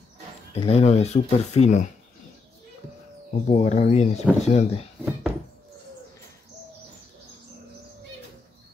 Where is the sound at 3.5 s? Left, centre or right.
Left.